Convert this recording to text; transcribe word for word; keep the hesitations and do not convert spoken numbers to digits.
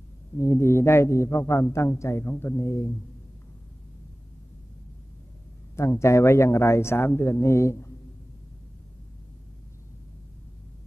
มีดีได้ดีเพราะความตั้งใจของตนเอง ตั้งใจไว้อย่างไรสามเดือนนี้